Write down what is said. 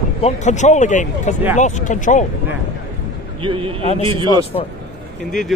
Want control the game because we lost control. Yeah. Indeed, you lost. Indeed, you.